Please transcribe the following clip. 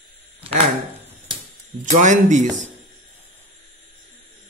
and join this.